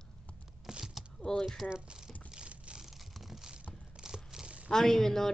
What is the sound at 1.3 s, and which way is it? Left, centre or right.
Speech, centre.